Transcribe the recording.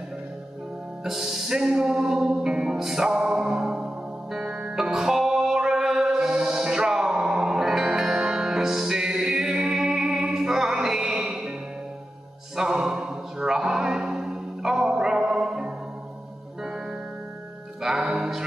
A single song, a chorus strong, a symphony, songs right or wrong. The band's